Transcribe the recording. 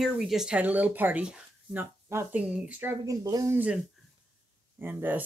Here we just had a little party. Nothing extravagant, balloons and